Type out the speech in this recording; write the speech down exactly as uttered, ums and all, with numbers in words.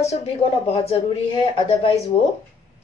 मसूर भिगोना बहुत ज़रूरी है, अदरवाइज़ वो।